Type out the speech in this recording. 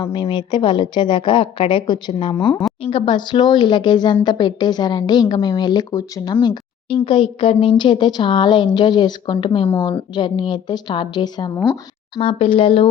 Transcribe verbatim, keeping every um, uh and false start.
మేమైతే వాళ్ళు వచ్చేదాకా అక్కడే కూర్చున్నాము. ఇంకా బస్సులో ఈ లగేజ్ అంతా పెట్టేశారండి. ఇంకా మేము వెళ్ళి కూర్చున్నాం. ఇంకా ఇంకా ఇక్కడి నుంచి అయితే చాలా ఎంజాయ్ చేసుకుంటూ మేము జర్నీ అయితే స్టార్ట్ చేసాము. మా పిల్లలు.